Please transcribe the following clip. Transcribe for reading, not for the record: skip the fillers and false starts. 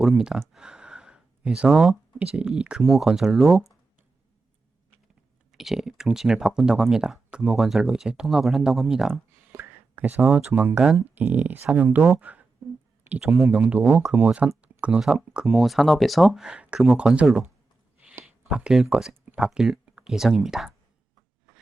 모릅니다. 그래서 이제 이 금호건설로 이제 명칭을 바꾼다고 합니다. 금호건설로 이제 통합을 한다고 합니다. 그래서 조만간 이 사명도 이 종목명도 금호산업에서 금호건설로 바뀔 예정입니다.